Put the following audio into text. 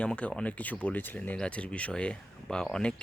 আমাকে অনেক কিছু বলেছিলেন এই গাছের বিষয়ে বা অনেক।